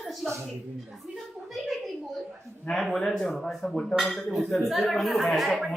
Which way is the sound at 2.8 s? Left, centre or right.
Centre.